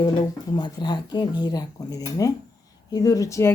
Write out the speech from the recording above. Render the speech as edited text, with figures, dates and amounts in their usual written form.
ಕೇವಲ ಉಪ್ಪು ಮಾತ್ರ ಹಾಕಿ ನೀರು ಹಾಕ್ಕೊಂಡಿದ್ದೇನೆ. ಇದು ರುಚಿಯಾಗಿ.